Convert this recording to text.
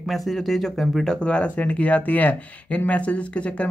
Message होती है जो कंप्यूटर के द्वारा सेंड की जाती है। इन मैसेजेस के चक्कर।